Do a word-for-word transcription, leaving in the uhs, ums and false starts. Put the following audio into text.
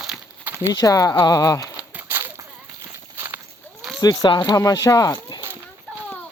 วิชาอ่า ศึกษาธรรมชาติ